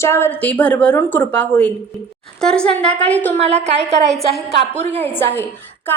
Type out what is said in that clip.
तुमच्यावरती भरभरून कृपा होईल. तर संध्याकाळी तुम्हाला काय करायचं आहे, कापूर घ्यायचा आहे.